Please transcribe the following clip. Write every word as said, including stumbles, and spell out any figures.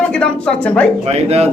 কি দাম চাচ্ছেন ভাই? ভাই, এটা।